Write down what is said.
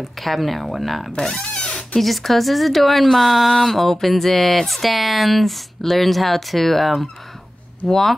cabinet or whatnot. But he just closes the door and mom opens it, stands, learns how to walk.